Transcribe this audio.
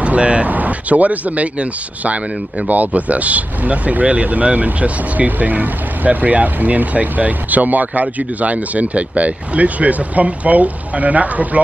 Clear. So what is the maintenance, Simon, involved with this? Nothing really at the moment, just scooping debris out from the intake bay. So Mark, how did you design this intake bay? Literally, it's a pump vault and an aquabloc.